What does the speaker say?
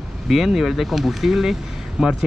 Bien, nivel de combustible, marcha.